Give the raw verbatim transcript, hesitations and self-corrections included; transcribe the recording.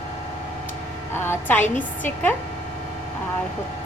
Chinese checker R.